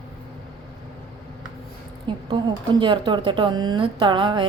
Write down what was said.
ഇപ്പം ഉപ്പും ചേർത്ത് കൊടുത്തിട്ട് ഒന്ന് തള.